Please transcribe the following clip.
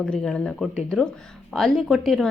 ಸಾಮಗ್ರಿಗಳನ್ನು ಕೊಟ್ಟಿದ್ದರು. ಅಲ್ಲಿ ಕೊಟ್ಟಿರುವ.